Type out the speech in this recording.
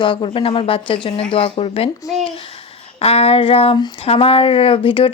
দোয়া করবেন, আমার বাচ্চার জন্য দোয়া করবেন। আর আমার ভিডিওটা।